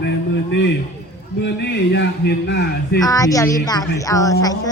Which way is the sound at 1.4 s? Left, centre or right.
Left.